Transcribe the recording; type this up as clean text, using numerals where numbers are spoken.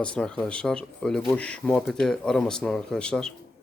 Arkadaşlar. Öyle boş muhabbete aramasınlar arkadaşlar.